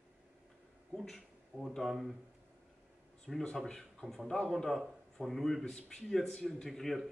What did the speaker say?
Gut, und dann das Minus habe ich, kommt von da runter, von 0 bis Pi jetzt hier integriert.